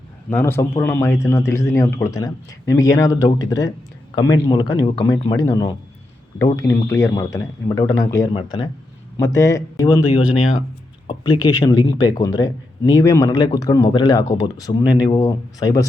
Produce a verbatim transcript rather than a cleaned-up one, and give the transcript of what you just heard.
ನಾನು ಸಂಪೂರ್ಣ ಮಾಹಿತಿಯನ್ನು ತಿಳಿಸಿದ್ದೀನಿ ಅಂದ್ಕೊಳ್ತೇನೆ. ನಿಮಗೆ ಏನಾದರೂ ಡೌಟ್ ಇದ್ದರೆ ಕಮೆಂಟ್ ಮೂಲಕ ನೀವು ಕಮೆಂಟ್ ಮಾಡಿ, ನಾನು ಡೌಟ್ಗೆ ನಿಮ್ಗೆ ಕ್ಲಿಯರ್ ಮಾಡ್ತೇನೆ, ನಿಮ್ಮ ಡೌಟನ್ನು ನಾನು ಕ್ಲಿಯರ್ ಮಾಡ್ತೇನೆ. ಮತ್ತು ಈ ಒಂದು ಯೋಜನೆಯ ಅಪ್ಲಿಕೇಶನ್ ಲಿಂಕ್ ಬೇಕು ಅಂದರೆ ನೀವೇ ಮನೇಲೇ ಕೂತ್ಕೊಂಡು ಮೊಬೈಲಲ್ಲೇ ಹಾಕೋಬೋದು. ಸುಮ್ಮನೆ ನೀವು ಸೈಬರ್.